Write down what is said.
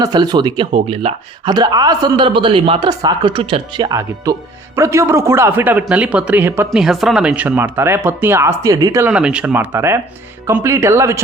ಸಲ್ಲಿಸೋದಿಕ್ಕೆ ಹೋಗಲಿಲ್ಲ. ಆದರೆ ಆ ಸಂದರ್ಭದಲ್ಲಿ ಮಾತ್ರ ಸಾಕಷ್ಟು ಚರ್ಚೆ ಆಗಿತ್ತು. ಪ್ರತಿಯೊಬ್ಬರು ಕೂಡ ಅಫಿಡವಿಟ್ನಲ್ಲಿ ಪತ್ನಿ ಹೆಸರನ್ನ ಮೆನ್ಷನ್ ಮಾಡ್ತಾರೆ, ಪತ್ನಿಯ ಆಸ್ತಿಯ ಡೀಟೇಲ್ ಅನ್ನ ಮೆನ್ಷನ್ ಮಾಡ್ತಾರೆ, ಕಂಪ್ಲೀಟ್ ಎಲ್ಲ.